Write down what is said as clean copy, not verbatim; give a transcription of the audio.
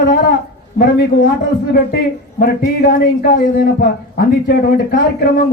ద్వారా మరి మీకు వాటర్స్ పెట్టి మరి టీ కానీ ఇంకా ఏదైనా అందించేటువంటి కార్యక్రమం.